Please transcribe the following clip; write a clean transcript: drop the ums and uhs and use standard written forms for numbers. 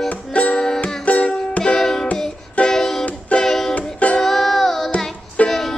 Mine, baby, baby, baby, oh, like baby.